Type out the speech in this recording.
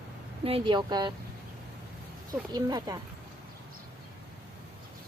หน่วยเดียวก็ สุกอิ่มแล้วจ้ะ